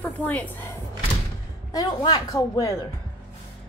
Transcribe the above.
Plants, they don't like cold weather.